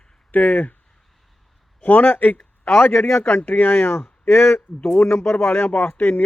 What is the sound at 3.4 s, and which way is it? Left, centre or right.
Speech, left.